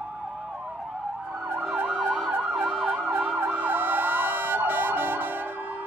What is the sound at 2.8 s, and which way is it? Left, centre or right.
Emergency vehicle, right.